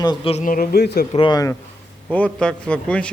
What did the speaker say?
Нас должно робитися правильно. От так флакончик.